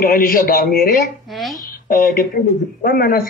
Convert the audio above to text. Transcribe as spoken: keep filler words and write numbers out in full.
Les gendarmeries depuis les أنا.